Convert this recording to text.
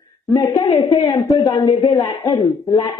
Mais qu'elle essaye un peu d'enlever la haine. La